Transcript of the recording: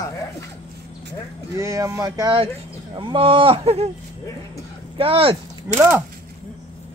ये अम्मा कैच, अम्मा कैच मिला।